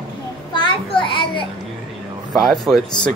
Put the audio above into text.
5 foot 5 foot 6.